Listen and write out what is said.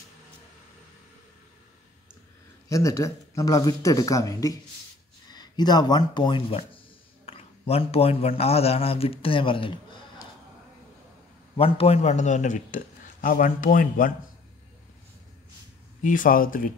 എന്നിട്ട് നമ്മൾ ആ വിഡ്ത്ത് എടുക്കാൻ വേണ്ടി ഇതാ 1.1 1.1 അതാണ് ആ വിഡ്ത്ത് ഞാൻ പറഞ്ഞല്ലോ. 1.1 എന്ന് പറഞ്ഞ വിഡ്ത്ത്, ആ 1.1 ഈ ഭാഗത്ത് വിഡ്ത്ത്.